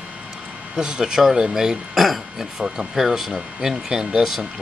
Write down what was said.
This is a chart I made for comparison of incandescent